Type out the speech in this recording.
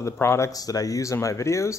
The products that I use in my videos.